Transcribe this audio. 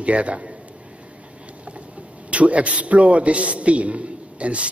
Together. To explore this theme and